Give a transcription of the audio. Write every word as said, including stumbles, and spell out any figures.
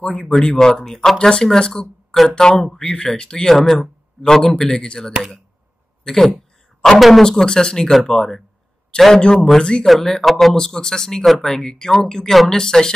कोई बड़ी बात नहीं। अब जैसे मैं इसको करता हूँ रिफ्रेश तो ये हमें लॉगिन पे लेके चला जाएगा। देखें अब हम उसको एक्सेस नहीं कर पा रहे, चाहे जो मर्जी कर ले, अब हम उसको एक्सेस नहीं कर पाएंगे। क्यों? क्योंकि हमने सेशन।